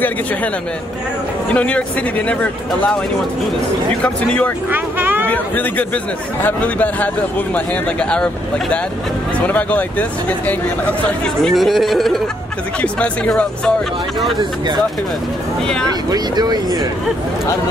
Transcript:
You gotta get your henna, man. You know, New York City, they never allow anyone to do this. If you come to New York, you'll be a really good business. I have a really bad habit of moving my hand like an Arab, like dad. So whenever I go like this, she gets angry. I'm like, I'm sorry. Because it keeps messing her up. Sorry. I know this guy. Sorry, man. Yeah. What are you doing here? I don't know.